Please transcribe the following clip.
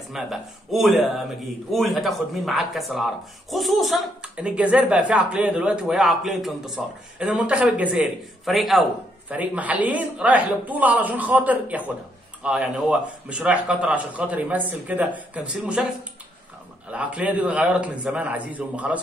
أسماء بقى، قول يا مجيد، قول هتاخد مين معاك كاس العرب، خصوصا ان الجزائر بقى في عقلية دلوقتي وهي عقلية الانتصار، ان المنتخب الجزائري فريق أول، فريق محليين رايح لبطولة علشان خاطر ياخدها. يعني هو مش رايح قطر عشان خاطر يمثل كده تمثيل مشرف. العقلية دي اتغيرت من زمان عزيزي، هم خلاص.